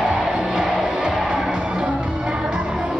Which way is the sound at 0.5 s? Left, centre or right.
Centre.